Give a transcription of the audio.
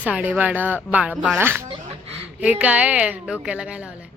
साडेबारा बाळा बाळा, हे काय आहे? डोक्याला काय लावलंय?